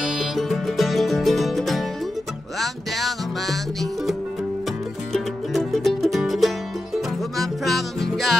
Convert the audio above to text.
Well, I'm down on my knees. Put my problem in God.